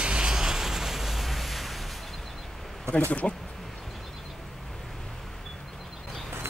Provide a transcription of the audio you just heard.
Пока идет все пешком.